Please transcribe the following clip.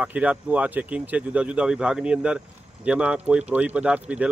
આખી રાતનું આ ચેકિંગ છે જુદા જુદા વિભાગની અંદર, જેમાં કોઈ પ્રોહી પદાર્થ પીધેલા.